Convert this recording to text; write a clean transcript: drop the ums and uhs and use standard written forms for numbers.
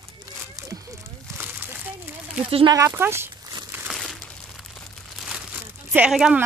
Veux-tu que je me rapproche? Tiens, regarde mon.